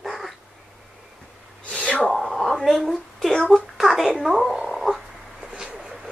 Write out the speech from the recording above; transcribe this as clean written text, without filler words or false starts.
ひょう眠っておったでのう。